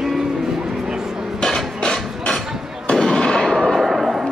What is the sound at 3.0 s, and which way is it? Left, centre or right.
Fireworks, left.